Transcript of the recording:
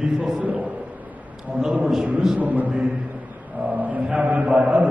Be fulfilled. Or in other words, Jerusalem would be inhabited by others.